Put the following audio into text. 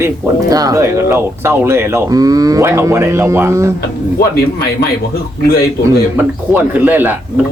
ควนเลยเราเศร้าเลยเราไว้เอาว่าได้ระวัง งวดนี้มันใหม่ใหม่บ่คือเลื่อยตัวเลื่อย มันควนขึ้นเลยล่ะมัน